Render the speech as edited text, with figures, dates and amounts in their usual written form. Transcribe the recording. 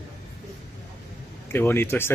Qué bonito este